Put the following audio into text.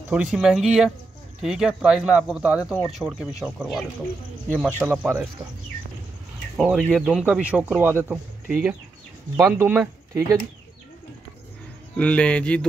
थोड़ी सी महंगी है, ठीक है। प्राइस मैं आपको बता देता हूँ और छोड़ के भी शौक करवा देता हूँ। ये माशाल्लाह पर है इसका, और ये दुम का भी शौक करवा देता हूँ, ठीक है। बंद दुम है, ठीक है जी। लें जी।